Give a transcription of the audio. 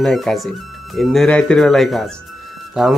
নাই কাজে, এমনি রাতের বেলায় কাজ। তার।